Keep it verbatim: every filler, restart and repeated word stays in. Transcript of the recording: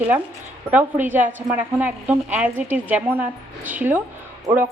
ওটাও ফ্রিজে আছে আমার এখন, একদম as it is যেমন ছিল ওরকম।